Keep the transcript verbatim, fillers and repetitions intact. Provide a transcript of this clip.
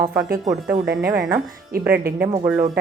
ഓഫാക്കി കൊടുത്ത ഉടനെ വേണം ഈ ബ്രെഡിന്റെ മുകളിലോട്ട്.